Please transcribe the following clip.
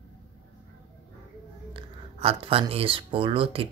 Advan i10.